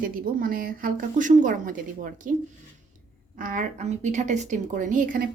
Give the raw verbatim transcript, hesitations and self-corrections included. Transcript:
দিব, মানে হালকা কুসুম গরম হতে দিব আর কি। আর আমি পিঠাটা স্টিম করে নিই। এখানে।